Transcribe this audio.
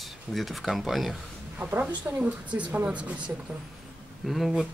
Где-то в компаниях. А правда, что они выходцы из фанатского сектора? Ну вот.